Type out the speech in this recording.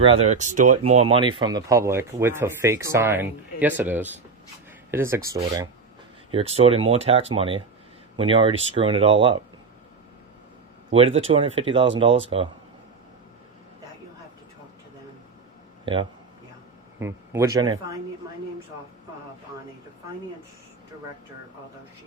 Rather extort more money from the public with a fake sign. Yes, it is. It is extorting. You're extorting more tax money when you're already screwing it all up. Where did the $250,000 go? That you'll have to talk to them. Yeah. Yeah. What's your name? My name's Bonnie. The finance director, although she